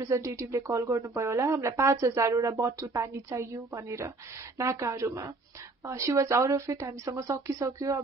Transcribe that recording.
रिप्रेजेन्टेटिभले कल गर्नुभयो होला, हामीलाई 5000वटा बोतल पानी चाहियो भनेर नाकाहरूमा। She was out of it, हामीसँग सकिसक्यो।